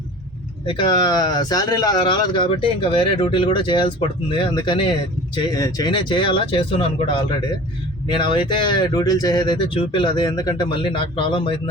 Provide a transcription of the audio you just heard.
ఇక శాలరీ రాలేదు కాబట్టి ఇంకా వేరే డ్యూటీలు కూడా చేయాల్సి పడుతుంది. అందుకని చేయనే చేయాలా, చేస్తున్నాను కూడా ఆల్రెడీ. నేను అవైతే డ్యూటీలు చేసేదైతే చూపిలేదు, ఎందుకంటే మళ్ళీ నాకు ప్రాబ్లం అవుతుంది.